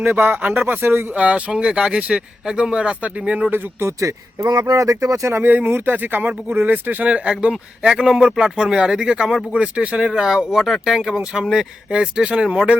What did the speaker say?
বা আন্ডারপাসের ওই সঙ্গে গা ঘেঁষে একদম রাস্তাটি মেন রোডে যুক্ত হচ্ছে। এবং আপনারা দেখতে পাচ্ছেন আমি এই মুহূর্তে আছি কামারপুকুর রেল স্টেশনের একদম 1 নম্বর প্ল্যাটফর্মে। আর এদিকে কামারপুকুর স্টেশনের ওয়াটার ট্যাঙ্ক এবং সামনে স্টেশনের মডেল।